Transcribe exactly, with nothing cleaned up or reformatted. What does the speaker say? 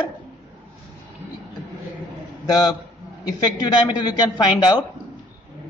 The effective diameter you can find out.